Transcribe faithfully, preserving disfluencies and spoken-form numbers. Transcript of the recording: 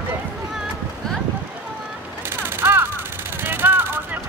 아! 내가 어제.